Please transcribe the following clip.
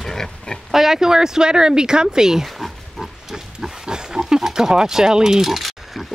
Like, I can wear a sweater and be comfy. Oh my gosh, Ellie.